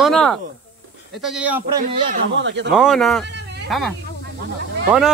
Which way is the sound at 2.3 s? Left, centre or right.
Right.